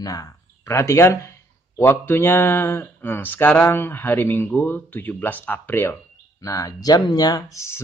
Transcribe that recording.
Nah, perhatikan waktunya sekarang hari Minggu 17 April. Nah, jamnya.